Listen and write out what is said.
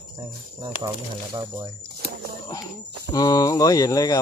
นั่งเฝ้าอยู่หั่นละบ่าวบอย บ่เห็นเลยครับ